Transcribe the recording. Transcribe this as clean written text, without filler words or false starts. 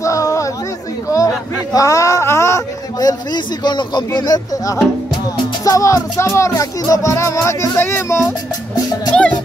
El físico, ajá, ajá, el físico lo compromete, ajá. Sabor, sabor, aquí no paramos, aquí seguimos. Uy.